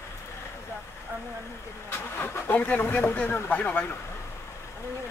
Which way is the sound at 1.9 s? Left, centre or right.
Left.